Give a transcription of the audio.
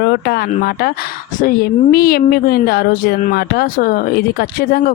పరోటా అనమాట. సో ఎమ్మి ఎమ్మిగా ఉంది ఆ రోజు అనమాట. సో ఇది ఖచ్చితంగా.